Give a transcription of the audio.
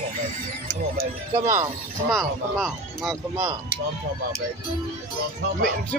Come on, baby. Come on, come on, come on, come on, come on. That's what I'm talking about, baby. That's what I'm talking about.